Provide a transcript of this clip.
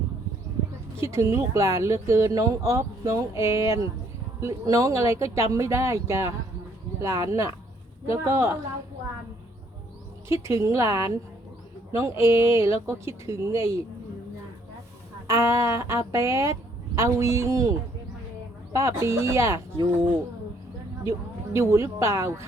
คิดถึงลูกหลานเหลือเกินน้องออฟน้องแอน น้องอะไรก็จำไม่ได้จ้ะ หลานน่ะ แล้วก็ คิดถึงหลาน น้องเอ แล้วก็คิดถึงไอ้ อาแป๊ดอาวิง ป้าเปียอยู่หรือเปล่า